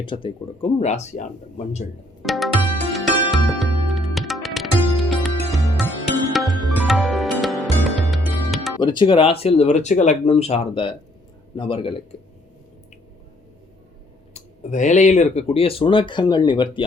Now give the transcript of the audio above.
ஏற்றத்தை கொடுக்கும். ராசியான மஞ்சள். விருச்சிக ராசியில் விருச்சிக லக்னம் சார்ந்த நபர்களுக்கு வேலையில் இருக்கக்கூடிய சுணக்கங்கள் நிவர்த்தி.